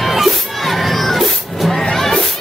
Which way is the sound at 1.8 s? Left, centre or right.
Centre.